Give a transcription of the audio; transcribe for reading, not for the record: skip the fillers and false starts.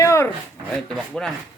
Mayor! Ayun, tumakbo na.